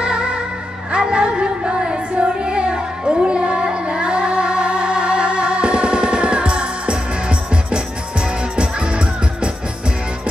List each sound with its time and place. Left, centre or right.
0.0 s music: right
0.9 s child singing: right